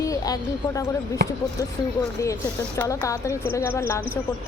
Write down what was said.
এক দুই ফোঁটা করে বৃষ্টি পড়তে শুরু করে দিয়েছে। তো চলো তাড়াতাড়ি চলে যাবার, লাঞ্চও করতে।